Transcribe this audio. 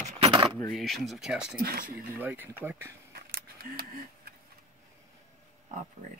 Cool variations of castings that you do like and collect. Operator.